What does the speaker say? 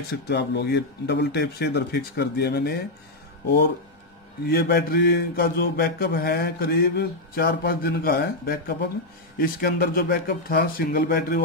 देख सकते हो आप लोग, ये डबल टेप से इधर फिक्स कर दिया मैंने। और ये बैटरी का जो बैकअप है करीब 4-5 दिन का है बैकअप। अब इसके अंदर जो बैकअप था सिंगल बैटरी।